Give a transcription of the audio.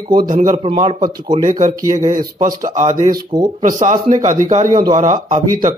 को धनगर प्रमाण पत्र को लेकर किए गए स्पष्ट आदेश को प्रशासनिक अधिकारियों द्वारा अभी तक